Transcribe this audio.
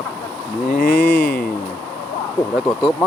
นี่ โอ้ได้ตัวเติบมั้ง